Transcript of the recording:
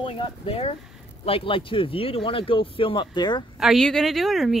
Going up there, like to a view. Do you want to go film up there? Are you going to do it or me?